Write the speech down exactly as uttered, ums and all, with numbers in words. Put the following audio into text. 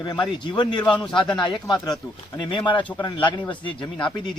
મારી જીવન નિર્વાહનું સાધન આ એકમાત્ર હતું અને મેં મારા છોકરાની લાગણી વચ્ચે જમીન આપી દીધી.